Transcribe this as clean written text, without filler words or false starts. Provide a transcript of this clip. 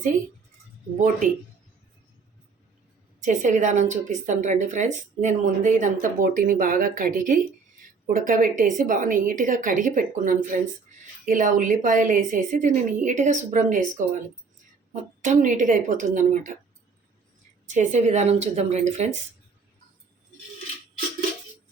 బోటి చేసే విధానం చూపిస్తాను రండి ఫ్రెండ్స్. నేను ముందే ఇదంతా బోటిని బాగా కడిగి ఉడకబెట్టేసి బాగా నీట్గా కడిగి పెట్టుకున్నాను ఫ్రెండ్స్. ఇలా ఉల్లిపాయలు వేసేసి దీన్ని నీట్గా శుభ్రం చేసుకోవాలి. మొత్తం నీట్గా అయిపోతుంది అనమాట. చేసే విధానం చూద్దాం రండి ఫ్రెండ్స్.